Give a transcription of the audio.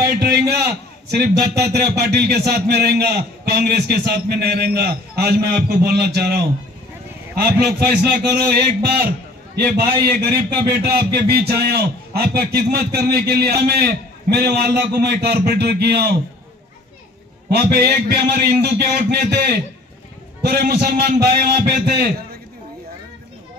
Fight रहेगा, सिर्फ दत्तात्रेय पाटिल के साथ में रहेगा, कांग्रेस के साथ में नहीं रहेगा। आज मैं आपको बोलना चाह रहा हूं, आप लोग फैसला करो एक बार। ये भाई, ये गरीब का बेटा आपके बीच आया हूं आपका खिदमत करने के लिए। मैं मेरे वालदा को मैं कारपोरेटर किया हूं, वहां पे एक भी हमारे हिंदू के वोट नहीं थे, पूरे मुसलमान भाई वहां पे थे।